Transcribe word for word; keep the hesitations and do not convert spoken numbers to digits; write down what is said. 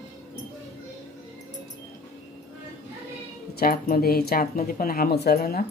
ह्याच्या आतमध्ये ह्याच्या आतमध्ये पण हा मसाला ना.